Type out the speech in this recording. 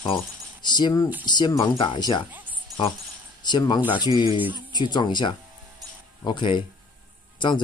好，先盲打一下，好，先盲打去撞一下，OK，这样子。